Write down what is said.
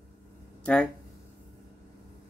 Đây.